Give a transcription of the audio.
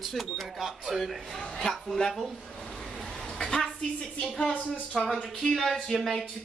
We're going to go up to platform level. Capacity 16 persons, 1200 kilos. You're made to